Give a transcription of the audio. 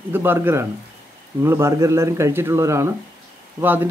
ഇത് ബർഗറാണ്. നിങ്ങൾ ബർഗർ എല്ലാവരും കഴിച്ചിട്ടുള്ളവരാണ്. അപ്പോൾ അതിന്റെ